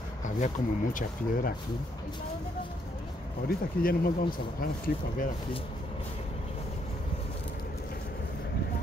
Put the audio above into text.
Había como mucha piedra aquí. ¿Y para dónde vamos a ir? Ahorita aquí ya nomás vamos a bajar aquí para ver aquí.